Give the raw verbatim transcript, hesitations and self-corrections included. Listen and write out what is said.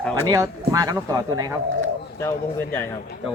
วันนี้เอามากับนกต่อตัวไหนครับ เจ้าวงเวียนใหญ่ครับ